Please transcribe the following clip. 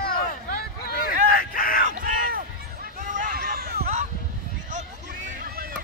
Hey, Cam!